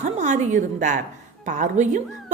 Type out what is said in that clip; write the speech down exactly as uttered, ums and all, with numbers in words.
மாறியிருந்தார். பார்வையும்.